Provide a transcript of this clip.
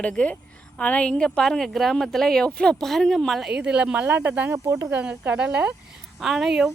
ஆனால் இங்கே பாருங்கள், கிராமத்தில் எவ்வளோ பாருங்கள் இதில் மல்லாட்டை தாங்க போட்டிருக்காங்க கடலை. ஆனால்.